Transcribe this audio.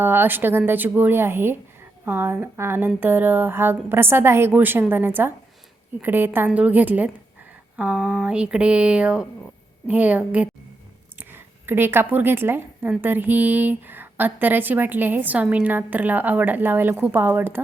अष्टगंधाची गोळी आहे. नंतर हा प्रसाद आहे गुळ शेंगदाण्याचा. इकडे तांदूळ घेतलेत. इकडे हे इकडे कापूर घेतला आहे. नंतर ही अत्तराची बाटली आहे. स्वामींना अत्तर लावायला खूप आवडतं.